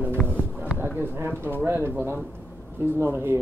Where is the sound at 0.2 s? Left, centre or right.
Centre.